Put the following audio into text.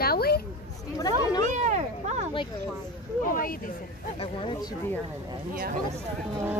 That way? Here. Like, oh, I want it to be on an end. Yeah.